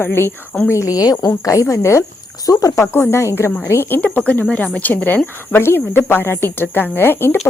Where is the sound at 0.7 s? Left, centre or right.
Left.